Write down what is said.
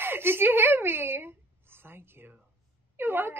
Did you hear me? Thank you. You're welcome.